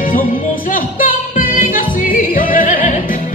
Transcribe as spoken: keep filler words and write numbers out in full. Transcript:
Son muchas complicaciones.